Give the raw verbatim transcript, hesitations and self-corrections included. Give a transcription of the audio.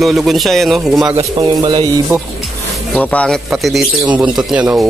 Lulugon siya yan, no? Gumagaspang yung balahibo. Mapangit pati dito yung buntot niya, no?